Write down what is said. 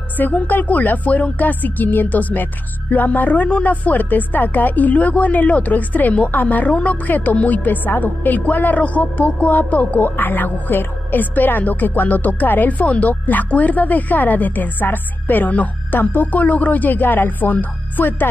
Según calcula, fueron casi 500 metros. Lo amarró en una fuerte estaca y luego en el otro extremo amarró un objeto muy pesado, el cual arrojó poco a poco al agujero, esperando que cuando tocara el fondo, la cuerda dejara de tensarse. Pero no, tampoco logró llegar al fondo. Fue tal